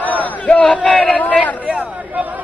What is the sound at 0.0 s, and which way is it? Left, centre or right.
Battle cry, left.